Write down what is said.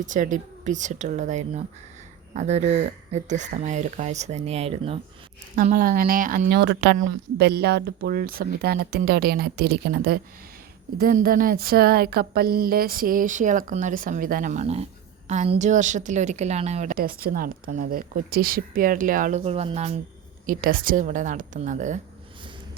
അടുപ്പിച്ചിട്ടുള്ളതായിരുന്നു. അതൊരു വ്യത്യസ്തമായൊരു കാഴ്ച തന്നെയായിരുന്നു. നമ്മളങ്ങനെ 500 ton Ballard pull സംവിധാനത്തിന്റെ അവിടെയാണ് എത്തിയിരിക്കുന്നത്. ഇതെന്താണെന്ന് വെച്ചാൽ കപ്പലിന്റെ ശേഷി അളക്കുന്നൊരു സംവിധാനമാണ്. 5 വർഷത്തിലൊരിക്കലാണ് ഇവിടെ ടെസ്റ്റ് നടത്തുന്നത്. കൊച്ചി ഷിപ്പ് യാർഡിലെ ആളുകൾ വന്നാണ് ഈ ടെസ്റ്റ് ഇവിടെ നടത്തുന്നത്.